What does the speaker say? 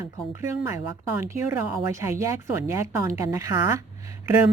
ของเครื่องหมายวรรคตอนที่เราเอาไว้ใช้แยกส่วนแยกตอนกันนะคะ เริ่ม